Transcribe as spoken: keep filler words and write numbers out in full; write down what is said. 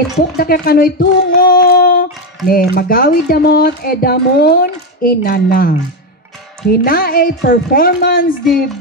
Puk da kay kanoy tungo ne magawid damot edamon inana. Hinae performance di.